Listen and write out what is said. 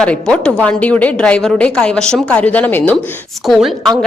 report വണ്ടിയുടെ ഡ്രൈവറുടെ കൈവശം കരുതണമെന്നും സ്കൂൾ,